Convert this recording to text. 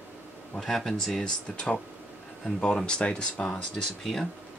What happens is the top and bottom status bars disappear.